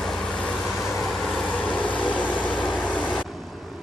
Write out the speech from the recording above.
(no speech)